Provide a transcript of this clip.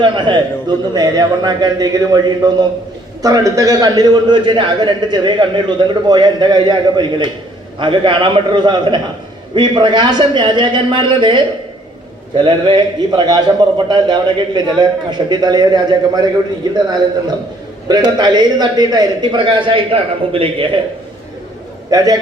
ഇതൊന്ന് നേരെയാവണ്ണാക്കാൻ എന്തെങ്കിലും വഴിയുണ്ടോന്നോ. ഇത്ര അടുത്തൊക്കെ കണ്ണിൽ കൊണ്ടുവച്ചാൽ ആകെ രണ്ട് ചെറിയ കണ്ണേ ഉള്ളൂ. ഇതങ്ങോട്ട് പോയാൽ എന്റെ കാര്യം ആകെ പരികളെ, ആകെ കാണാൻ പറ്റൊരു സാധന. ഈ പ്രകാശം രാജാക്കന്മാരുടെ, ചിലരുടെ ഈ പ്രകാശം പുറപ്പെട്ടാൽ അവിടെ കേട്ടില്ലേ, ചില കഷണ്ടി തലയോ രാജാക്കന്മാരൊക്കെ ഇവിടെ ഇരിക്കേണ്ട നാലഞ്ചെണ്ണം, ഇവരുടെ തലയിൽ തട്ടിയിട്ട് ഇരട്ടി പ്രകാശമായിട്ടാണ് മുമ്പിലേക്ക്. രാജാ.